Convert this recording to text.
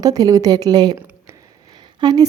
తెలివితేటలే అని.